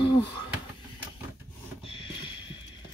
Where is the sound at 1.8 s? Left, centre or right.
Left.